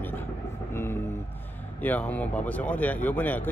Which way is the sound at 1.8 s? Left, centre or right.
Centre.